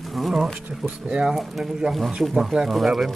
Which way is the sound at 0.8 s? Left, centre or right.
Centre.